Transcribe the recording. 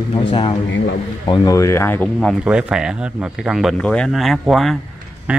Nói sao mọi người thì ai cũng mong cho bé khỏe hết, mà cái căn bệnh của bé nó ác quá.